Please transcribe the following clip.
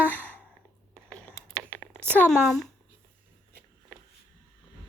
Tamam.